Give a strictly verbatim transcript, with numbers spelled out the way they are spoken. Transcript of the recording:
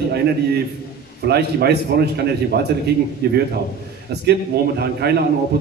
Eine, die vielleicht die meisten von euch, ich kann ja nicht den Wahlzettel kriegen, gewählt haben. Es gibt momentan keine andere Opposition.